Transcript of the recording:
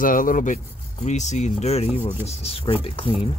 A little bit greasy and dirty, we'll just scrape it clean.